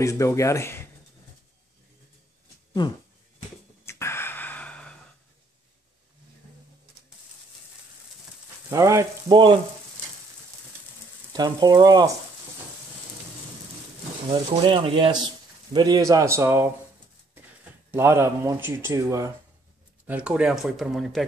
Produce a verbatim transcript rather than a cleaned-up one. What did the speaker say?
These Bill Gowdy. Hmm. All right, boiling. Time to pull her off. Let it cool down, I guess. Videos I saw, a lot of them want you to uh, let it cool down before you put them on your pickle.